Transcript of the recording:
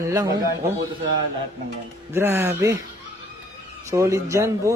Lang, oh. Magaan pa po ito sa lahat ng yan. Grabe. Solid dyan, boss.